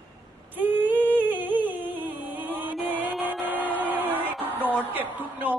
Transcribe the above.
ที่ ทุกโน้ตเก็บทุกโน้